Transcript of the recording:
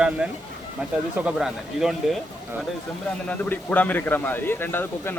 பிராந்தன், மற்றது சொக்கபிராந்தன். இது ஒன்று. மற்றது செம்பிராந்தன் வந்து இப்படி குடம் இருக்கிற மாதிரி. ரெண்டாவது கொக்கன்.